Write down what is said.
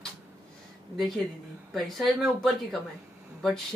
देखिए दीदी, पैसा मैं ऊपर की कमाई, बट।